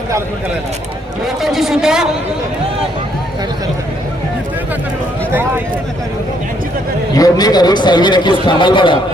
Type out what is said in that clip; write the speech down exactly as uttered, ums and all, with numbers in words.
लोकांची सुद्धा. योगनिक अरुण साळवी नक्कीच थांबालपाडा.